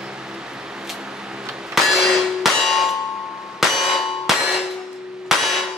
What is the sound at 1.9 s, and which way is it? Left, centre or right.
Clang, centre.